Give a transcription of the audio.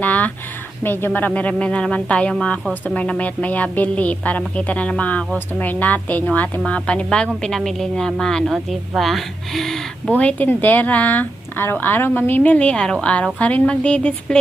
Na medyo marami-rami na naman tayo mga customer na mayat maya bili para makita na ng mga customer natin yung ating mga panibagong pinamili naman. O, diba? Buhay tindera, araw-araw mamimili, araw-araw ka rin magdi-display.